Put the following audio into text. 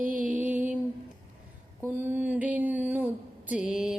குன்றின் உச்சி.